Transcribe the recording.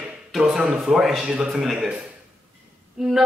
Throws it on the floor and she just looks at me like this. No.